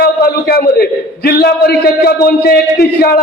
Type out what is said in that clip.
तालुक्यामध्ये जिल्हा परिषदच्या 231 शाळा.